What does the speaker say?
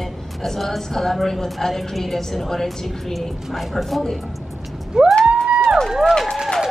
As well as collaborate with other creatives in order to create my portfolio. Woo!